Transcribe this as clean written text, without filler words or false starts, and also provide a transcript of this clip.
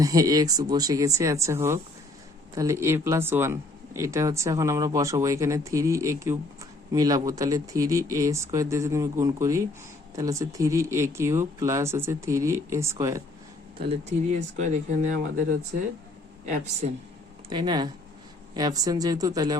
X বসে গেছে, আচ্ছা হোক। তাহলে এ প্লাস ওয়ান, এটা হচ্ছে এখন আমরা বসাবো। এখানে থ্রি এ কিউব মিলাবো। তাহলে থ্রি এ স্কোয়ার দিয়ে যদি আমি গুণ করি, তাহলে হচ্ছে থ্রি এ কিউব প্লাস হচ্ছে থ্রি এ স্কোয়ার। তাহলে থ্রি এ স্কোয়ার এখানে আমাদের হচ্ছে অ্যাবসেন্ট, তাই না? অ্যাবসেন্ট যেহেতু, তাহলে।